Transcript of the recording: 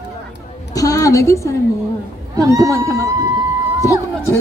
다 외국 사람이에요. Come, come on, come on. 선물로.